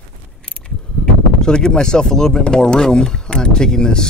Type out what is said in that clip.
So to give myself a little bit more room, I'm taking this